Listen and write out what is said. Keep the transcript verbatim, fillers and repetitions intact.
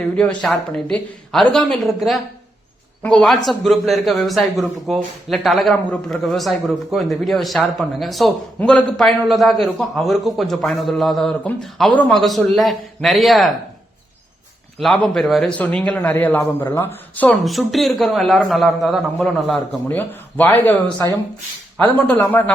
வீடியோவை ஷேர் பண்ணிட்டு அருகாமையில் இருக்கிற உங்க வாட்ஸ்அப் குரூப்ல இருக்க விவசாய குரூப்புக்கோ இல்ல டெலிகிராம் குரூப்ல இருக்க விவசாய குரூப்புக்கோ இந்த வீடியோவை ஷேர் பண்ணுங்க. ஸோ உங்களுக்கு பயனுள்ளதாக இருக்கும், அவருக்கும் கொஞ்சம் பயனுள்ளதாக இருக்கும். அவரும் மகசூல்ல நிறைய லாபம் பெறுவாரு. ஸோ நீங்களும் நிறைய லாபம் பெறலாம். ஸோ சுற்றி இருக்கிறவங்க எல்லாரும் நல்லா இருந்தா தான் நம்மளும் நல்லா இருக்க முடியும். வாழ்க விவசாயம். அது மட்டும் இல்லாம.